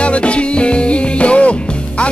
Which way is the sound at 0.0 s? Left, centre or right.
Left.